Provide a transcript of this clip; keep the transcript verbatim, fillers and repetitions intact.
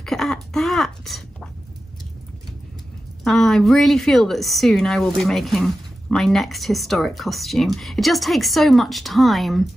Look at that. I really feel that soon I will be making my next historic costume. It just takes so much time.